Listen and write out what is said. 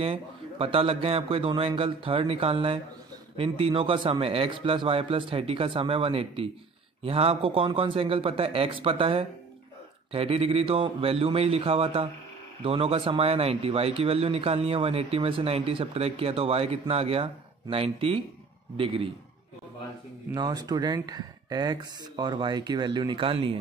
पता लग गए आपको ये दोनों एंगल। थर्ड निकालना है, इन तीनों का सम है x plus y plus 30 का सम है 180। यहाँ आपको कौन कौन से एंगल पता है? एक्स पता है, 30 डिग्री तो वैल्यू में ही लिखा हुआ था, दोनों का सम आया 90। वाई की वैल्यू निकालनी है, 180 में से 90 सब्ट्रैक्ट किया तो वाई कितना आ गया? 90 degree. Now student x और वाई की वैल्यू निकालनी है।